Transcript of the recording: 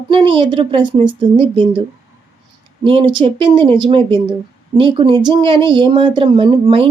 స్వప్నని ఎదురు ప్రశ్నిస్తుంది బిందు. నేను చెప్పింది నిజమే బిందు. నీకు నిజంగానే ఏమాత్రం మైండ్.